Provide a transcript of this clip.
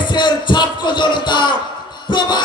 দেশের ছাত্র জনতা প্রমাণ।